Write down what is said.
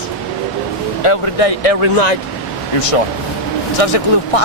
Every day, every night. І що? Це вже коли впав.